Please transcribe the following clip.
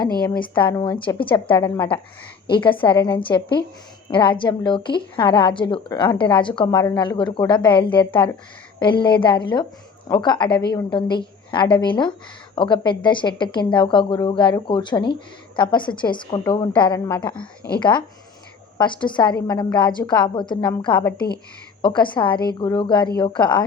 నియమిస్తాను అని చెప్పి చెప్తాడనమాట. ఇక సరేనని చెప్పి రాజ్యంలోకి ఆ రాజులు అంటే రాజకుమారులు నలుగురు కూడా బయలుదేరుతారు. వెళ్ళే దారిలో ఒక అడవి ఉంటుంది. అడవిలో ఒక పెద్ద చెట్టు కింద ఒక గురువు గారు కూర్చొని తపస్సు చేసుకుంటూ ఉంటారనమాట. ఇక ఫస్ట్ సారి మనం రాజు కాబోతున్నాం కాబట్టి ఒకసారి గురువుగారి యొక్క.